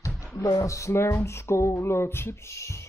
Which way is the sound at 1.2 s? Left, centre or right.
Left.